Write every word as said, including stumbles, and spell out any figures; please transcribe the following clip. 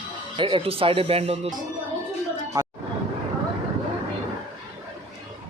একটু সাইডে ব্যান্ড অন্তত।